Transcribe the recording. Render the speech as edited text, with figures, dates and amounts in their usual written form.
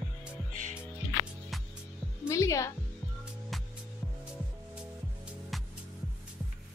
मिल गया।